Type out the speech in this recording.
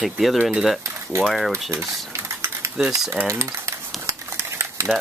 Take the other end of that wire, which is this end. That